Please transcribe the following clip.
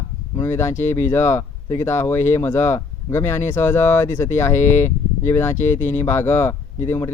म्हणून वेदांचे बीज श्रीगीता होय हे मज गम्य आणि सहज दिसते आहे. जे वेदांचे तिन्ही भाग गीते.